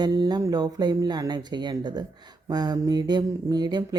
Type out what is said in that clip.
എല്ലാം ലോ ഫ്ലെയിമിലാണ് ചെയ്യേണ്ടത്. മീഡിയം.